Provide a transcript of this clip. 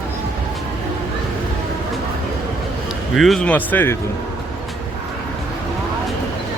Views मस्त आहे तिथून.